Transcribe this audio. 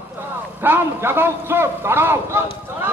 গ্রাম জাগাও, জোর দাঁড়াও।